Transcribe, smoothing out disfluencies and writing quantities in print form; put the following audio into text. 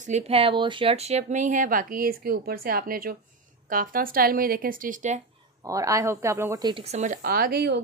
Slip है वो shirt shape में ही है, बाकी ये इसके ऊपर से आपने जो काफ्तान स्टाइल में देखें स्टिच्ड है। और I hope कि आप लोगों को ठीक ठीक समझ आ गई होगी।